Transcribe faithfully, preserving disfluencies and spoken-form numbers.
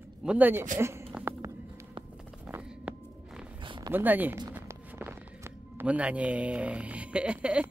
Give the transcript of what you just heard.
못난이, 못난이, 못난이.